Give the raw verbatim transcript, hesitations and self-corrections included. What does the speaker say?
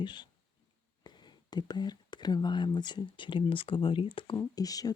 Тепер відкриваємо цю чарівну сковорідку і що